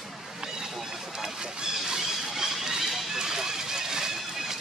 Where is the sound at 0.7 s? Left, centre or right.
Centre.